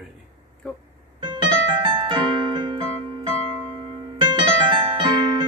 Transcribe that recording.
Ready. Go.